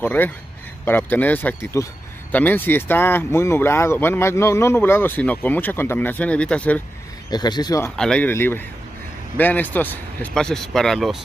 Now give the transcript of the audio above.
Correr para obtener esa actitud. También si está muy nublado, bueno, más no nublado, sino con mucha contaminación, evita hacer ejercicio al aire libre. Vean estos espacios para los